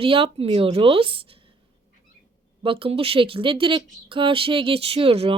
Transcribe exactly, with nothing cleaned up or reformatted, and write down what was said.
Yapmıyoruz. Bakın bu şekilde direkt karşıya geçiyorum.